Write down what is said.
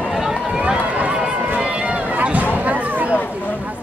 How's Reed doing?